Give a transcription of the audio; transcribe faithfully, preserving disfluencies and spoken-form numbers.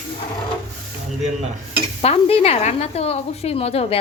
পান দিই না, রান্না তো অবশ্যই মজা হবে।